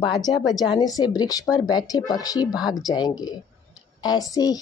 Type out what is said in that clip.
बाजा बजाने से वृक्ष पर बैठे पक्षी भाग जाएंगे। ऐसे।